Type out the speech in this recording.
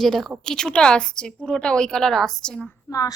যে দেখো কিছুটা আসছে, পুরোটা ওই কালার আসছে না, না।